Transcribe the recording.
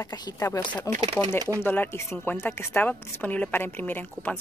Cajita voy a usar un cupón de $1.50 que estaba disponible para imprimir en Coupons.